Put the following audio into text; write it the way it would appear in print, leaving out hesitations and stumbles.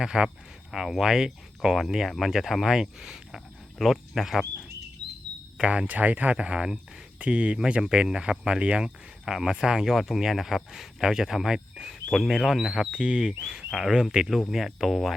นะครับ ไว้ก่อนเนี่ยมันจะทำให้ ลดนะครับ การใช้ธาตุอาหารที่ไม่จำเป็นนะครับ มาเลี้ยง มาสร้างยอดพวกนี้นะครับ แล้วจะทำให้ผลเมลอนนะครับที่เริ่มติดลูกเนี่ยโตไว